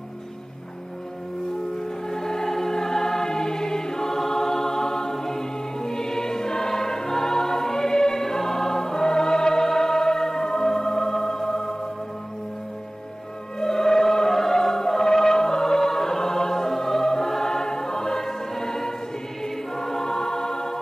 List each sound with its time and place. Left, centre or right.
2.0 s choir: centre
13.6 s music: centre
19.4 s choir: centre